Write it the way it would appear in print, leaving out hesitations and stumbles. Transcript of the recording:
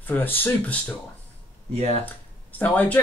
For a superstore. Yeah. Now, I object.